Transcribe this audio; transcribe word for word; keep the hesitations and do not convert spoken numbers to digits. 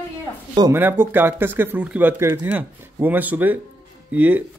तो मैंने आपको कैक्टस के फ्रूट की बात करी थी ना, वो मैं सुबह ये।